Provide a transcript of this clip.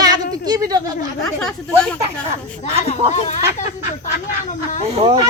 তুই কি ভিডিও? আসো আসো, তুমি আমার কাছে আসো। সব।